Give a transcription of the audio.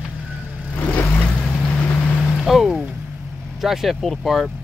Oh, drive shaft pulled apart.